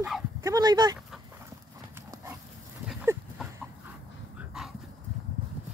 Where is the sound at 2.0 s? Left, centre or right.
Centre.